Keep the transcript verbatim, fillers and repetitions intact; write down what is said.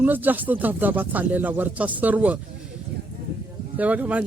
जास्त धबधबा चाललेला वरचा सर्व. हे बघा माझी.